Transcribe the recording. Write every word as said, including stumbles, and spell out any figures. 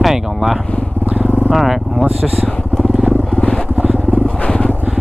I ain't gonna lie. All right, well, let's just...